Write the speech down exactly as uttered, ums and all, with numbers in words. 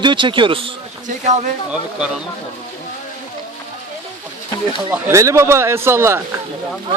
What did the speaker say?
Video çekiyoruz. Çek abi. Abi karanlık oldu. Veli Baba el salla.